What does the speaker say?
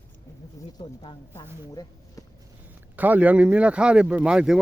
มันสิมีต้นต่างหมู่เด้ ข่าเหลืองนี่มีราคาเด้ หมายถึง